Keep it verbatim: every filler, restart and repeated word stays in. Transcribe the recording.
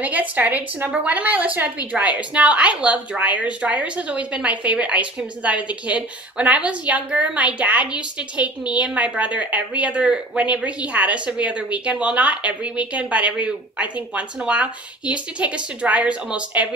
Gonna get started. So number one on my list would have to be Dreyer's. Now, I love Dreyer's. Dreyer's has always been my favorite ice cream since I was a kid. When I was younger, my dad used to take me and my brother every other, whenever he had us, every other weekend. Well, not every weekend, but every, I think once in a while. He used to take us to Dreyer's almost every